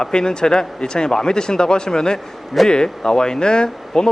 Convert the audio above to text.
앞에 있는 차량, 이 차량이 마음에 드신다고 하시면은 위에 나와 있는 번호.